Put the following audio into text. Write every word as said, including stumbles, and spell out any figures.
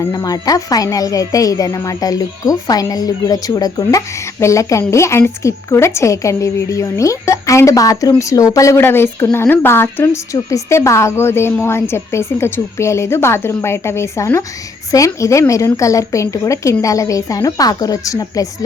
అన్నమాట. ఫైనల్గా అయితే ఇదన్నమాట look. Final look కూడా చూడకుండా వెళ్ళకండి అండ్ స్కిప్ కూడా చేయకండి వీడియోని. అండ్ బాత్రూమ్స్ లోపల కూడా వేసుకున్నాను. బాత్రూమ్స్ చూపిస్తే బాగోదేమో అని చెప్పేసి ఇంకా చూపించలేదు. బాత్రూమ్ బయట వేసాను. సేమ్ ఇదే maroon colour paint కూడా కిందాల వేసాను పాకరు వచ్చిన ప్లేస్లో.